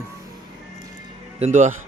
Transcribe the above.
ഇതെന്തുവാ?